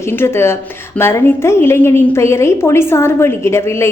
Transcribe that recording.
மரணித்த இளைஞனின் பெயரை போலீசார் வெளியிடவில்லை.